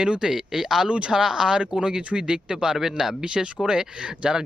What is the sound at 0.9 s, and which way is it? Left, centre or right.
Speech, right.